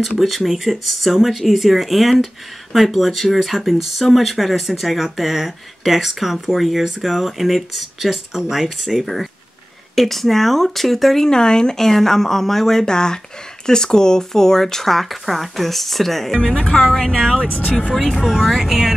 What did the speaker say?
Which makes it so much easier, and my blood sugars have been so much better since I got the Dexcom 4 years ago, and it's just a lifesaver. It's now 2:39 and I'm on my way back to school for track practice today. I'm in the car right now, it's 2:44, and